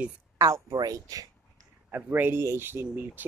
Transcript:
Outbreak of radiation mutation.